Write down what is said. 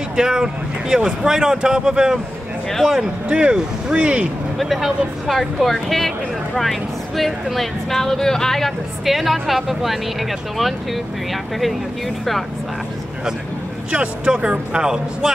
Down, he was right on top of him. Yep. 1, 2, 3. With the help of Hardcore Hick and Brian Swift and Lance Malibu, I got to stand on top of Lenny and get the 1, 2, 3 after hitting a huge frog splash. And just took her out. Wow.